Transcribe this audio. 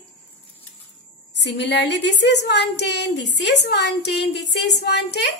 Similarly, this is 110, this is 110, this is 110.